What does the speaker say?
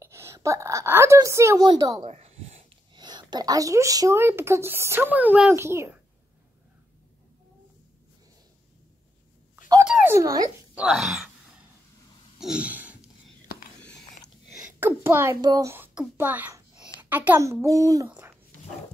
But I don't see a $1. But are you sure? Because it's somewhere around here. Oh, there is one. Goodbye, bro. Goodbye. I got my $1.